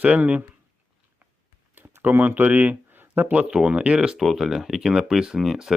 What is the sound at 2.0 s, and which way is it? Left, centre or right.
Speech, right.